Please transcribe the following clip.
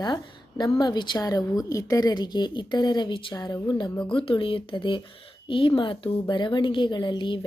ನಮ್ಮ ವಿಚಾರವು ಇತರರಿಗೆ, ಇತರರ ವಿಚಾರವು ನಮಗೂ ತುಳಿಯುತ್ತದೆ. ಈ ಮಾತು ಬರವಣಿಗೆಗಳಲ್ಲಿ.